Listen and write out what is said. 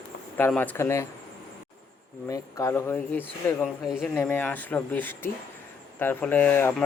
তার মাঝখানে মেঘ কালো হয়ে গিয়েছিল এবং এই যে নেমে আসলো বৃষ্টি। তার ফলে আমরা।